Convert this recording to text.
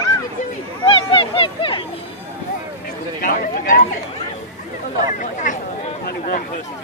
Quick, quick, quick, quick! Only one person.